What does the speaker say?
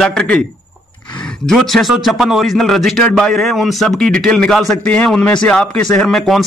जाकर के जो 656 original registered buyer है उन सब की डिटेल निकाल सकते हैं। उनमें से आपके शहर में कौन